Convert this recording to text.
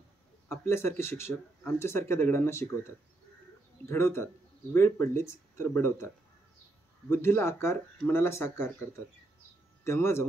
आपल्यासारखे शिक्षक आमच्यासारख्या दगडांना शिकवतात, घडवतात, वेळ पडलीच तर बडवतात, बुद्धीला आकार, मनाला साकार करतात. तेव्हा जाऊन.